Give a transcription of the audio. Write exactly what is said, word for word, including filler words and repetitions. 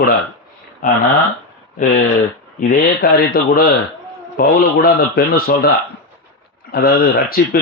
கூடாது. ஆனால் இதே காரியத்தை கூட பவுல கூட அந்த பெண்ணு சொல்றா. அதாவது ரட்சிப்பின்.